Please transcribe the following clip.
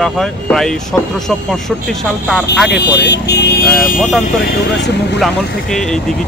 হয় প্রায় 1765 সাল তার আগে পরে। মতান্তরে কেউ রয়েছে মুঘল আমল থেকে এই দিঘি।